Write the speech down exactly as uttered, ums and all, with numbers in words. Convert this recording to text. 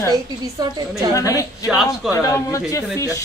এই রিসর্টের মানে এখানে চাষ করা আর কি, এখানে। ফিশ।